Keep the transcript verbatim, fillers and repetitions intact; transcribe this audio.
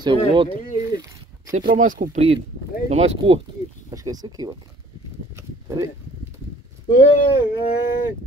Esse é o outro. Sempre é o mais comprido. É o mais curto. Acho que é esse aqui, ó. Pera aí.